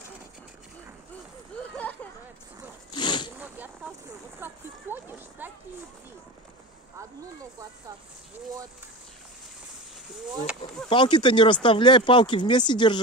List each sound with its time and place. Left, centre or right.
2.9 s zipper: centre
3.3 s a sound: centre
10.9 s speech: centre